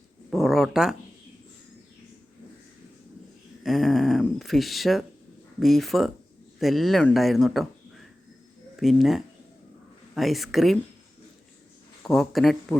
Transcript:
Parotta, fish, beef ഇതെല്ലാം ഉണ്ടായിരുന്നു കേട്ടോ. പിന്നെ ice cream, coconut.